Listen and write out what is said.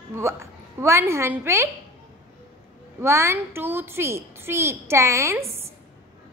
100, 1, 2, 3, 3 tens.